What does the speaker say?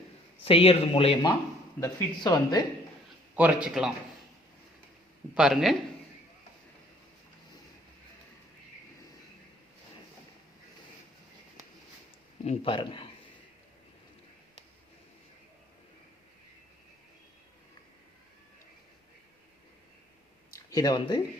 செய்யறது மூலயமா இந்த ஃபிட்ஸை வந்து குறைச்சிக்கலாம். பாருங்கள், பாருங்கள், இதை வந்து.